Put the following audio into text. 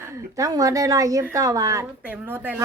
ทั้งหมดได้129 บาท เต็มรถได้